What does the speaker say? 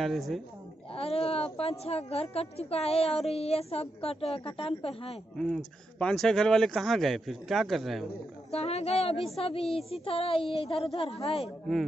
से? और 5-6 घर कट चुका है और ये सब कटान पे है। 5-6 घर वाले कहाँ गए फिर, क्या कर रहे हैं वो? कहाँ गए अभी सब इसी तरह ये इधर उधर है।